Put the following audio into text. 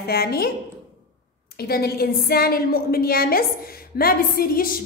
ثاني. إذا الإنسان المؤمن يا مس ما بصير.